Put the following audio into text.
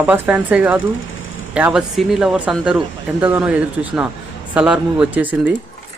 ప్రభాస్ ఫ్యాన్సే కాదు, యావత్ cine lovers అందరూ ఎంతగానో ఎదురు చూసిన సలార్ మూవీ వచ్చేసింది.